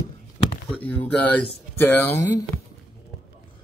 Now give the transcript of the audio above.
Put you guys down.